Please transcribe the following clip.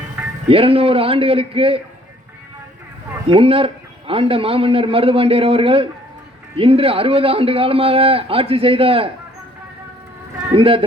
200 ஆண்டுகளுக்கு முன்னர் ஆண்ட மாமன்னர் மருதுபாண்டியர் அவர்கள் இன்று 60 ஆண்டு காலமாக ஆட்சி செய்த இந்த.